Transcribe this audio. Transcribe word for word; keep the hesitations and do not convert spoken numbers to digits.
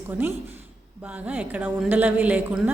కొని బాగా ఎక్కడ ఉండలవి లేకుండా.